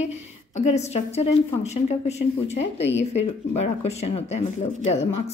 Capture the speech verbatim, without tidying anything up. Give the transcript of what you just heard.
अगर structure and function का question पूछा है तो ये फिर बड़ा क्वेश्चन होता है, मतलब ज़्यादा मार्क्स।